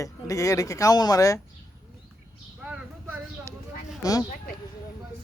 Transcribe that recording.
এদিকে এদিকে কামড় মারে। হুম।